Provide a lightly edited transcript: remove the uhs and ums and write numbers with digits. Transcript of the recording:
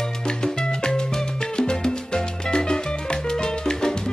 (no speech)